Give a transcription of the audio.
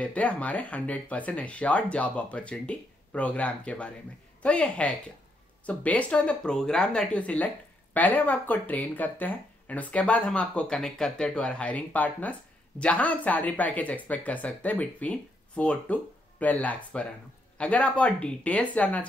लेते हैं हमारे 100% assured job opportunity programme के बारे में। तो ये है क्या? So based on the program that you select, पहले हम आपको ट्रेन करते हैं एंड उसके बाद हम आपको कनेक्ट करते हैं to our hiring partners, जहां आप salary package expect कर सकते हैं between 4 to 12 lakhs per annum. अगर आप और डिटेल्स जानना